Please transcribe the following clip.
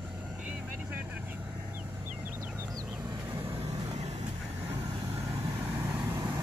جی، میری سائیڈ تے رکھیں۔